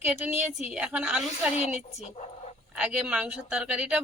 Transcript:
কেটে নিয়েছি, এখন আলু ছাড়িয়ে নিচ্ছি। আগে মাংসের তরকারিটা।